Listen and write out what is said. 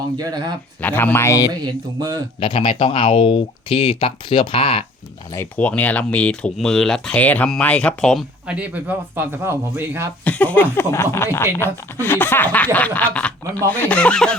องเยอะนะครับ แล้วทำไม มองไม่เห็นถุงมือ แล้วทำไมต้องเอาที่ซักเสื้อผ้า อะไรพวกเนี้ยแล้วมีถุงมือแล้วเททำไมครับผม อันนี้เป็นเพราะความสภาพของผมเองครับ เพราะว่าผมมองไม่เห็นครับมีฟองเยอะครับ มันมองไม่เห็นครับ